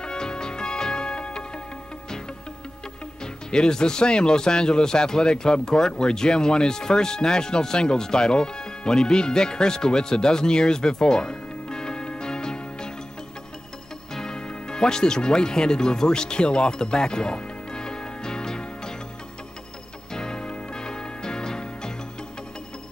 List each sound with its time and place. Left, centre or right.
0.0 s music: left
3.5 s speech: centre
14.1 s music: centre
20.1 s music: centre